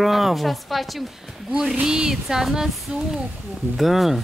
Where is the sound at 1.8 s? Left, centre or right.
Centre.